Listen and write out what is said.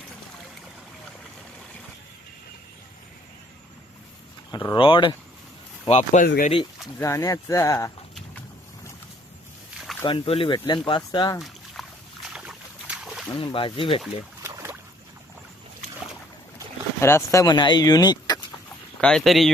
Road वापस घरी जाण्याचा. कंटोली भेटले न पाच सहा आणि भाजी भेटले. रस्ता म्हणा युनिक काहीतरी.